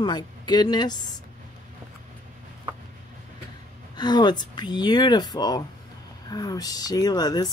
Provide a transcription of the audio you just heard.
My goodness. Oh, it's beautiful. Oh, Sheila, this